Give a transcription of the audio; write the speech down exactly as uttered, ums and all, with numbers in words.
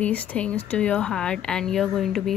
These things to your heart and you're going to be